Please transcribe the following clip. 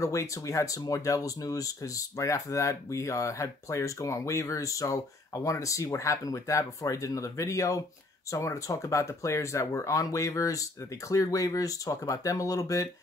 To wait till we had some more Devils news because right after that we had players go on waivers, so I wanted to see what happened with that before I did another video. So I wanted to talk about the players that were on waivers, that they cleared waivers, talk about them a little bit.